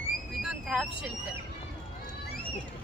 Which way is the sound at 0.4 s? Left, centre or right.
Centre.